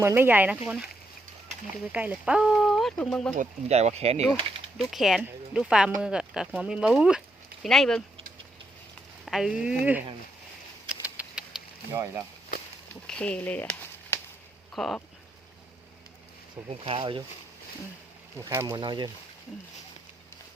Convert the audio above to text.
เหมือนไม่ใหญ่นะทุกคนนะ มาดูใกล้ๆเลยป๊อดเบิ่งเบิ่งเบิ่ง โคตรใหญ่กว่าแขนอีก ดู ดูแขน ดูฝ่ามือกับหัวมือบูพี่นายเบิ่ง เออ ย่อยแล้ว โอเคเลยอะ ขอออก สมคุ้มค่าเอาอยู่ คุ้มค่าหมุนเอาอยู่